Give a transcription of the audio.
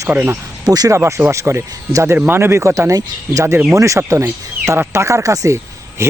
করে না, পশুরা বসবাস করে। যাদের মানবিকতা নেই, যাদের মনুষ্যত্ব নেই, তারা টাকার কাছে।